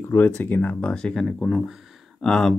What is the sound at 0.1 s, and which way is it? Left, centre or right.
Speech, left.